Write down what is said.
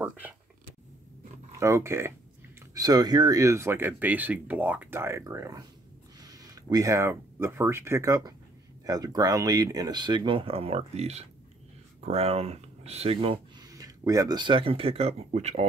Works. Okay, so here is like a basic block diagram. We have the first pickup has a ground lead and a signal. I'll mark these ground signal. We have the second pickup, which